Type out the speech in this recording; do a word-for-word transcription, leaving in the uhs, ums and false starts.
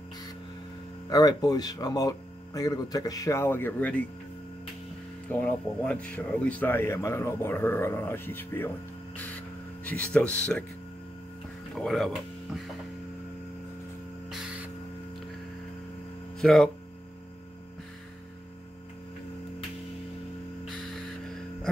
All right, boys, I'm out. I gotta go take a shower, get ready. Going out for lunch, or at least I am. I don't know about her. I don't know how she's feeling. She's still sick or whatever. So,